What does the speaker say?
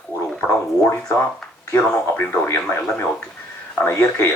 ஒரு படம் ஓடி தான் தீரணும் அப்படின்ற ஒரு எண்ணம் எல்லாமே ஓகே. ஆனால் இயற்கை.